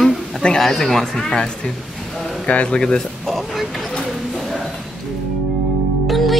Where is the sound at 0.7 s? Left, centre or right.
Centre.